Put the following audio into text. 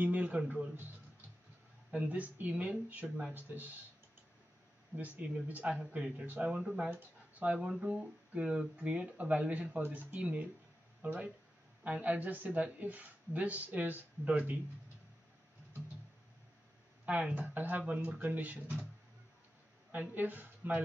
Email controls, and this email should match this email which I have created. So I want to match, so I want to create a validation for this email. All right, and I'll just say that if this is dirty, and I'll have one more condition, and if my